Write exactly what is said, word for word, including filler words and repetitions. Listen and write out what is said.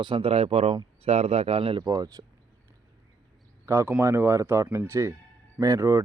Vasantharayapuram, Sharada colony వెళ్ళిపోవచ్చు. కాకుమాని వారి తోట నుంచి మెయిన్ రోడ్.